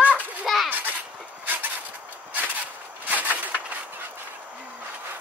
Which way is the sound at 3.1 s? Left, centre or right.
Right.